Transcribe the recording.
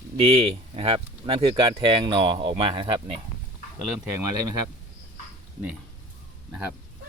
ดีนะครับ นั่นคือการแทงหน่อออกมานะครับนี่ ก็เริ่มแทงมาแล้วไหมครับ นี่ นะครับ